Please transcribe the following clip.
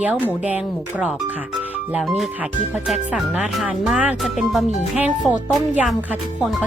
ยวหมูแดงหมูกรอบค่ะ แล้วนี่ค่ะที่พ่อแจ็คสั่งน่าทานมาก จะเป็นบะหมี่แห้งโฟต้มยำค่ะทุกคนเขา